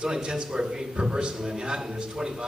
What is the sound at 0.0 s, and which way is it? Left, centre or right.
A man's voice, right.